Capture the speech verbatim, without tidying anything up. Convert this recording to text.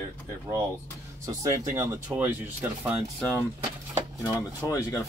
It, it rolls. So same thing on the toys, you just gotta find some, you know, on the toys, you gotta